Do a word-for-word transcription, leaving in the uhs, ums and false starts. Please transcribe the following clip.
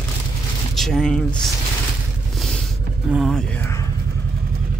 Chains. Oh yeah.